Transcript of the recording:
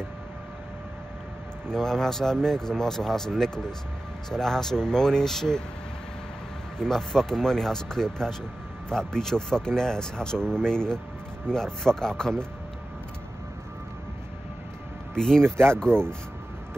You know I'm House of Ahmed because I'm also House of Nicholas. So that House of Ramona and shit, give my fucking money, House of Cleopatra. If I beat your fucking ass, House of Romania, you know how the fuck I'll come in. Behemoth that Grove.